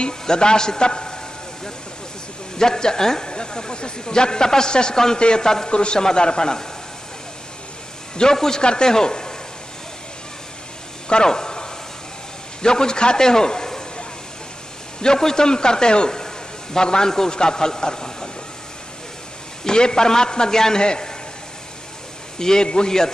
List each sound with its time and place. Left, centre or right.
0.0 s a man's voice: left
2.6 s a man's voice: centre
8.2 s a man's voice: centre
11.1 s a sound: centre
12.6 s a man's voice: centre
15.0 s a man's voice: centre
19.6 s a man's voice: centre
22.4 s a man's voice: centre